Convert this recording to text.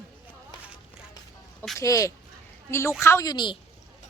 โอเค นี่ลูกเข้าอยู่นี่